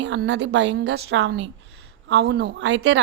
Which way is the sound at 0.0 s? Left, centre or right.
Right.